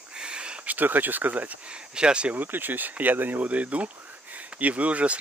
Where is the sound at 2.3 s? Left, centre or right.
Right.